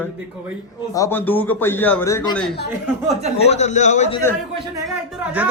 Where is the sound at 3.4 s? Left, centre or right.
Left.